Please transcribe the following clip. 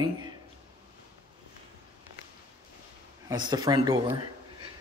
That's the front door.